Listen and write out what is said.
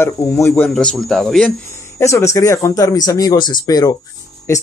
Un muy buen resultado. Bien, eso les quería contar, mis amigos. Espero.